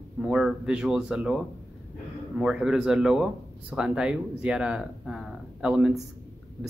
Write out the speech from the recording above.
More visuals ዘለዎ፣ more ሕብሪ ዘለዎ። እሱ ከዓ እንታይ እዩ? ዝያዳ elements።